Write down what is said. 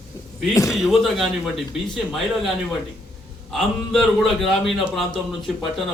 BC యువత కానివ్వండి, BC మహిళ కానివ్వండి, అందరూ కూడా గ్రామీణ ప్రాంతం నుంచి పట్టణ